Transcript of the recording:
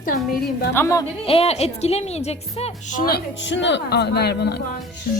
Vereyim ben. Ama Bunları nereye eğer gideceğim? etkilemeyecekse şunu Hayır, etkilemez. şunu al, ver bana. Bak, bu var. Şunu.